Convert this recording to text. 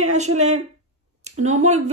আসলে নর্মাল।